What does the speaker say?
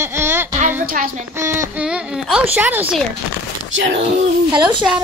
Advertisement. Oh, Shadow's here. Shadow. Hello, Shadow.